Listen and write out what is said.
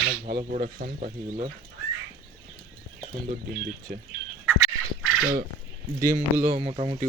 অনেক ভালো প্রোডাকশন, পাখিগুলো সুন্দর ডিম দিচ্ছে। তো ডিমগুলো মোটামুটি।